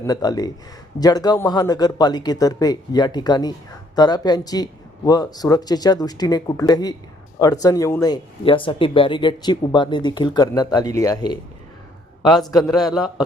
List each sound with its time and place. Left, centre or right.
0.0 s speech: centre